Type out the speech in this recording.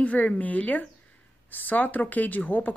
Vermelha. Só troquei de roupa.